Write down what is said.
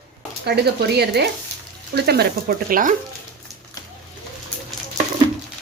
கடுகு பொரியறது. உளுத்தம்பருப்பு போட்டுக்கலாம்.